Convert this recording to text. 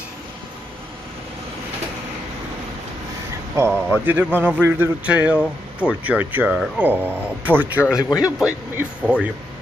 Oh, did it run over your little tail? Poor Jar Jar. Oh, poor Charlie. What are you biting me for, you